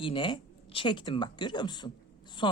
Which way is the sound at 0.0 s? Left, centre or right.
Left.